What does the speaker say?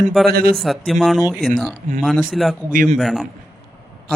പറഞ്ഞത് സത്യമാണോ എന്ന് മനസ്സിലാക്കുകയും വേണം.